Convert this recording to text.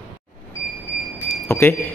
Oke.